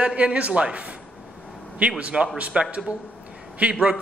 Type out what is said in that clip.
In his life. He was not respectable. He broke